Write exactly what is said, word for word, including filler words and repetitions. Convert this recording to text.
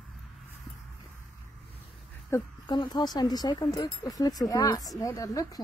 Dat kan het hals aan die zijkant ook? Of lukt dat niet? Ja, Nee, dat lukt.